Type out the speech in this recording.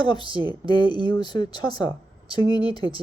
없이 내 이웃을 쳐서 증인이 되지.